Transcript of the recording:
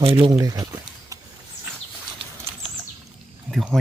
อยลงเลยครับ เดี๋ยวห้อย